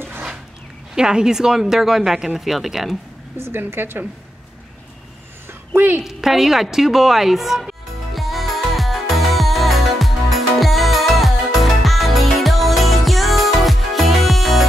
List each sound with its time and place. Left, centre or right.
0.9 s speech: centre
3.3 s speech: right
5.8 s a woman's voice: right
6.0 s music: centre